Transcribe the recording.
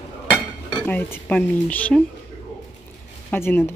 А эти поменьше. 1,2.